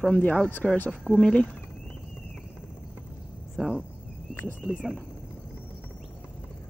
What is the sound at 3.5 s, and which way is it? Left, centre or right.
Speech, centre.